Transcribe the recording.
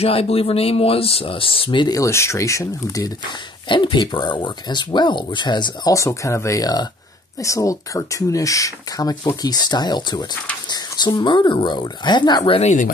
I believe her name was, Smid Illustration, who did endpaper artwork as well, which has also kind of a nice little cartoonish, comic booky style to it. So Murder Road. I have not read anything.